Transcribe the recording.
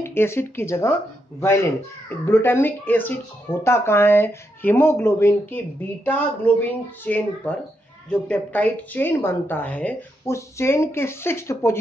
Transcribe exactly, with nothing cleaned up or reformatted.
Acid की जगह valine. Glutamic acid होता कहाँ है? हीमोग्लोबिन की beta globin chain पर जो पेप्टाइड चेन बनता है उस चेन के सिक्स्थ पोजीशन।